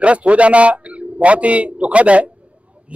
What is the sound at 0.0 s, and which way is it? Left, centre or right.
Speech, right.